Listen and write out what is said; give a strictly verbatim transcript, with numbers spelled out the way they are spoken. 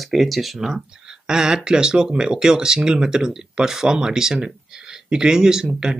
Create చేస్తున్నా. ఆ add క్లాస్లో ఒక ఒకే ఒక సింగిల్ మెథడ్ ఉంది, పర్ఫామ్ అడిషన్ అని. ఇక్కడ ఏం చేస్తుంటే.